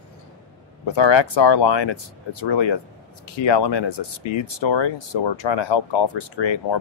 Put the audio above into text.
With our XR line, it's really a key element is a speed story. So we're trying to help golfers create more